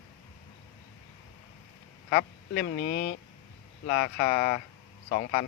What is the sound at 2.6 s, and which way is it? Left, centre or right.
Speech, left.